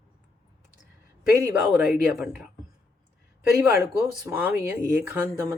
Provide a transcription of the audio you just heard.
பெரியவா ஒரு ஐடியா பண்ணுறான். பெரியவாளுக்கோ சுவாமியை ஏகாந்தமாக.